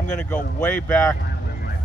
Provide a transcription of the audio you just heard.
I'm going to go way back.